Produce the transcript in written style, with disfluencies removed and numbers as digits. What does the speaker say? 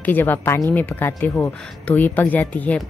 कि जब आप पानी में पकाते हो तो ये पक जाती है।